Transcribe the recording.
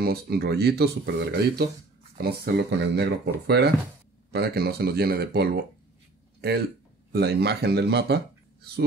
Rollito súper delgadito. Vamos a hacerlo con el negro por fuera para que no se nos llene de polvo la imagen del mapa.